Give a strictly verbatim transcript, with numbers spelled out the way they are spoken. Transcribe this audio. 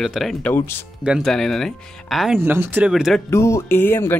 ಇರ್ತಾರೆ doubts ಗಂತಾನೆ. And ನಂಬ್ತಿರ ಬಿಡ್ತಾರೆ two A M.